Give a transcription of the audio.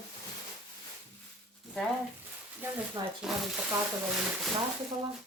Це, я не знаю, чи я вам показувала, не показувала.